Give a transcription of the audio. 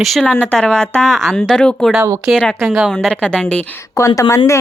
మనుషులు అన్న తర్వాత అందరూ కూడా ఒకే రకంగా ఉండరు కదండి. కొంతమంది.